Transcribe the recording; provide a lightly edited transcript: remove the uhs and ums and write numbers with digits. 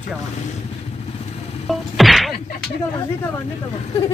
نِکل وۄنۍ، نِکل وۄنۍ، نِکل وۄنۍ۔